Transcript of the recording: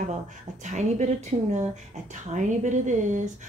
A tiny bit of tuna, a tiny bit of this,